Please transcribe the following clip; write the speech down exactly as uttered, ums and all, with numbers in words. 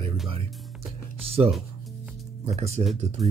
Everybody. So, like I said, the three.